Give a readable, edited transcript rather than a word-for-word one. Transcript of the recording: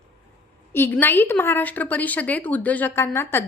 Ignite Maharashtra परिषदेत उद्योजकांना.